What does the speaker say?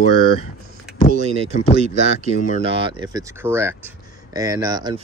We're pulling a complete vacuum or not, if it's correct. And